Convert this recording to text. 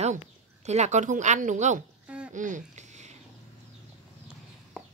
Không? Thế là con không ăn đúng không? Ừ. Ừ.